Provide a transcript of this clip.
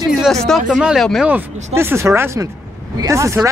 Stop, I'm not allowed to move. This is harassment. This is harassment.